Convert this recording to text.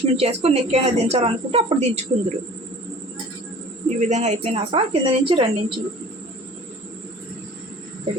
చేసుకుని నెక్ ఏమైనా దించాలనుకుంటే అప్పుడు దించుకుందరు. ఈ విధంగా అయిపోయినాక కింద నుంచి 2 ఇంచులు.